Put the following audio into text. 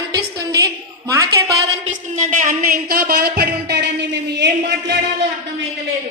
అనిపిస్తుంది, మాకే బాధ అనిపిస్తుంది. అంటే అన్న ఇంకా బాధపడి ఉంటాడని మేము ఏం మాట్లాడాలో అర్థమైతలేదు.